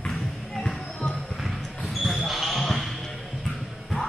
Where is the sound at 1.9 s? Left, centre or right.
Centre.